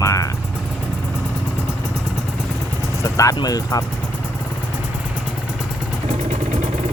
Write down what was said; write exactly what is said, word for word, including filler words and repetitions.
มา สตาร์ทมือครับ